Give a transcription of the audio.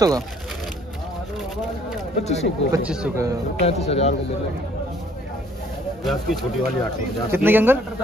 होगा 2500 को। 2500 का। 35,000 को मिल रहा है। 50 की छोटी वाली 850। कितने के अंकल?